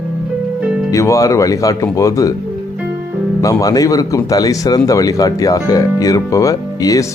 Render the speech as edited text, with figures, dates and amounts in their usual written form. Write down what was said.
இவ்வாறு வழிகாட்டும் போது நம் அனைவருக்கும் தலை சிறந்த வழிகாட்டியாக இருப்பவர் இயேசு.